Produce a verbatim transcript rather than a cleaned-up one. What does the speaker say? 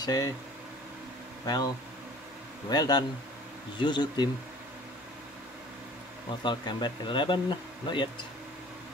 Say, well, well done, Yuzu team. Mortal Kombat eleven, not yet.